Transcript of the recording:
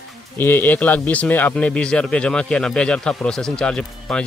ये 1,20,000 में आपने 20,000 रुपये जमा किया, 90,000 था, प्रोसेसिंग चार्ज 5।